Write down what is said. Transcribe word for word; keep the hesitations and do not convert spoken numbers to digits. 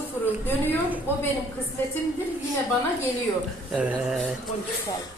Pırıl dönüyor. O benim kısmetimdir. Yine bana geliyor. Evet.